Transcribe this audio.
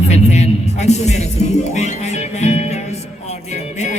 แฟนๆช่วยสนับสนุน May I beg dance audience? May I